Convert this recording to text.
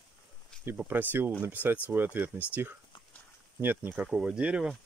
И попросил написать свой ответный стих. Нет никакого дерева.